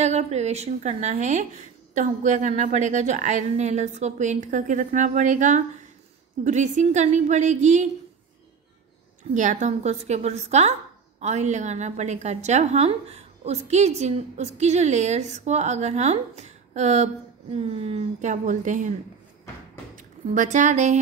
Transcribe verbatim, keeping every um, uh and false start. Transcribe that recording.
अगर प्रिवेंशन करना है तो हमको क्या करना पड़ेगा, जो आयरन नेल है उसको पेंट करके रखना पड़ेगा, ग्रीसिंग करनी पड़ेगी, या तो हमको उसके ऊपर उसका ऑयल लगाना पड़ेगा। जब हम उसकी जिन उसकी जो लेयर्स को अगर हम आ, क्या बोलते हैं बचा रहे हैं।